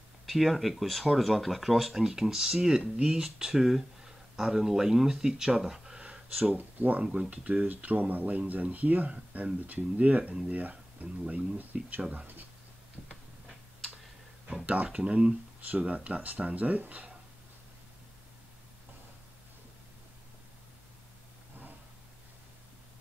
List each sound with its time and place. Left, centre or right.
0.3 s speech: centre; by 3.3 s right
3.3 s speech: centre
6.5 s speech: right
7.2 s speech: right
15.0 s speech: right